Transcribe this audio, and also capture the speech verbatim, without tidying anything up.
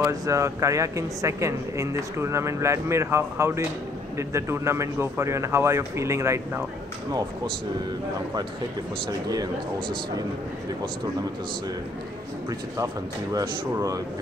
Was uh, Karjakin second in this tournament. Vladimir, how, how did, did the tournament go for you and how are you feeling right now? No, of course, uh, I'm quite happy for Sergei and all this win, because tournament is uh, pretty tough and we were sure uh,